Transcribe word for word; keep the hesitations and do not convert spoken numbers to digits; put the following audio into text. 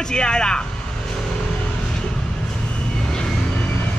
食的啦。